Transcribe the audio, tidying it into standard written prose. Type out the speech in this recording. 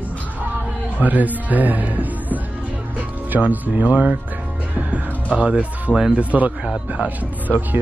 What is this? Jones, New York. Oh, this Flynn, this little crab pouch, it's so cute.